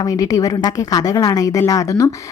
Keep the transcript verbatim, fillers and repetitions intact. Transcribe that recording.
വേണ്ടിയിട്ട് ഇവരുണ്ടാക്കിയ കഥകളാണ് ഇതെല്ലാം. അതൊന്നും.